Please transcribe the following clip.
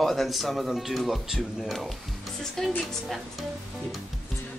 And then some of them do look too new. Is this gonna be expensive? Yeah.